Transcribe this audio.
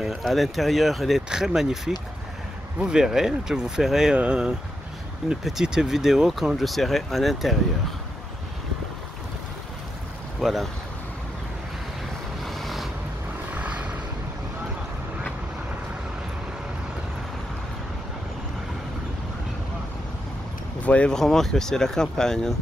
À l'intérieur, elle est très magnifique. Vous verrez, je vous ferai une petite vidéo quand je serai à l'intérieur. Voilà. Vous voyez vraiment que c'est la campagne.